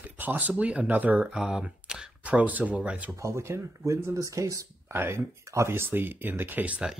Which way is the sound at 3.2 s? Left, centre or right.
Right.